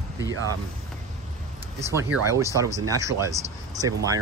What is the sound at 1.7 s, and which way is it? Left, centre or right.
Speech, centre.